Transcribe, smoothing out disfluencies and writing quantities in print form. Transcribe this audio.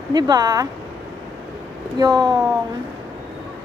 'Di ba? Yung